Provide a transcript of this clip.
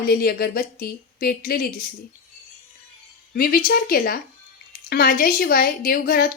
लावलेली अगरबत्ती पेटलेली दिसली. मी विचार केला, माझ्याशिवाय देवघरात.